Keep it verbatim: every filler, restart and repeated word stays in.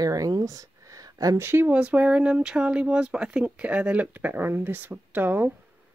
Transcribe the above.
Earrings. Um, she was wearing them, Charlie was, but I think uh, they looked better on this doll.